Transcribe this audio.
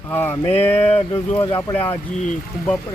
હા, મેં દરરોજ આપણે આ જે કુંભા.